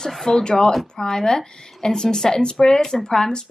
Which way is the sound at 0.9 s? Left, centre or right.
Left.